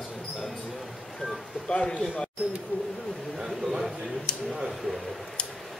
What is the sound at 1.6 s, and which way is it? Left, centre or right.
Speech, left.